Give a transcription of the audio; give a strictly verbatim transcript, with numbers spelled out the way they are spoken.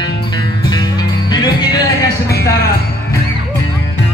Hidup ini hanya sementara.